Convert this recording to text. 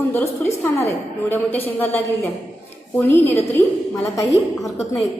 दररोज थोडीच खाणार आहे एवढ्या मोठ्या शेंगा लागलेल्या. कोणीही नेलं तरी मला काही हरकत नाही.